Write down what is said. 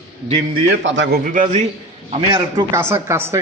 ডিম দিয়ে পাতাকপি ভাজি। আমি আর একটু কাছ থেকে।